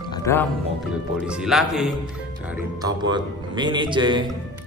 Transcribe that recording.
Ada mobil polisi lagi dari Tobot Mini C.